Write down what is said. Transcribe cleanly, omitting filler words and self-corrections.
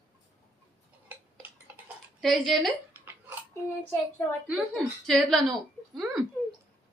Taste చేయండి. నేను చేతిలో పట్టుకుంటా. చేతులను.